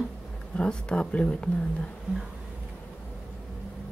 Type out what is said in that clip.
Растапливать надо. Да.